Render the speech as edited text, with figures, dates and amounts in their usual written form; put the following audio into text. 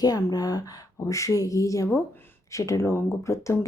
আমরা অবশ্যই এগিয়ে যাব। সেটা হলো অঙ্গ প্রত্যঙ্গ।